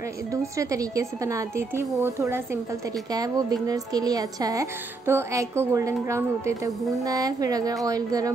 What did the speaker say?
दूसरे तरीके से बनाती थी, वो थोड़ा सिंपल तरीका है, वो बिगनर्स के लिए अच्छा है। तो एग को गोल्डन ब्राउन होते तक भूनना है, फिर अगर ऑयल गर्म।